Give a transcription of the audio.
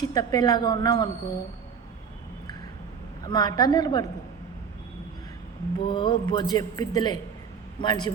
తప్పేలాగా ఉన్నామనుకో, మాట నిలబడదు. అబ్బో అబ్బో చెప్పిద్దిలే మనిషి.